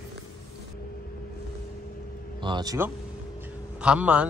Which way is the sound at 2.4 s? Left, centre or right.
Centre.